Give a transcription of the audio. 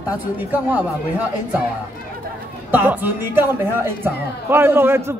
大船你讲我嘛袂晓演奏啊！大船你讲我袂晓演奏啊！快乐的。